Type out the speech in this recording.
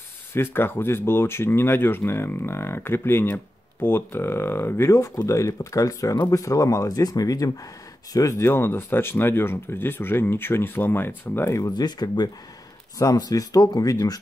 Свистках вот здесь было очень ненадежное крепление под веревку, да, или под кольцо, и оно быстро ломалось. Здесь мы видим, все сделано достаточно надежно, то есть здесь уже ничего не сломается, да, и вот здесь как бы сам свисток, увидим,